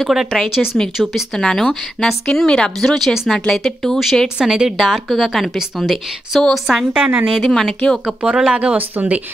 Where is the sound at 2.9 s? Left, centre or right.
Centre.